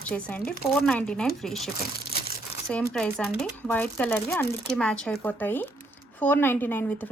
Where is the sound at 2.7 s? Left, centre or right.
Centre.